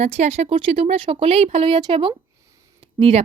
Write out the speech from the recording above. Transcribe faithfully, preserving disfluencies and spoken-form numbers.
আছি। আশা করছি তোমরা সকলেই ভালোই আছো এবং নিরাপদ।